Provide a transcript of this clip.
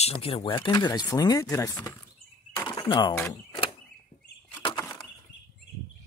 You don't get a weapon? Did I fling it? Did I? No.